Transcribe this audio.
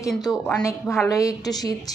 কিন্তু অনেক ভালোই একটু শীত।